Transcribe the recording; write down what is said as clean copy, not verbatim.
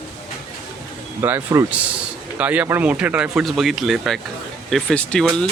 Dry fruits, काही आपण मोठे ड्रायफ्रूट्स बघितले पॅक, हे फेस्टिवल.